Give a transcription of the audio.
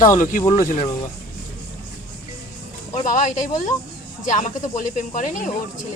হলো কি বললো ছেলের বাবা? ওর বাবা এটাই বললো যে আমাকে তো বলে প্রেম করেনি, ওর ছেলে।